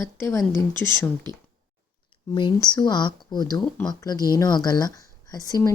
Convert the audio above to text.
ಮತ್ತು 1 ಇಂಚು ಶುಂಠಿ. ಮೆಣಸು ಹಾಕ್ಬೋದು, ಮಕ್ಳಿಗೆ ಏನೂ ಆಗಲ್ಲ. ಹಸಿಮೆಣಸು.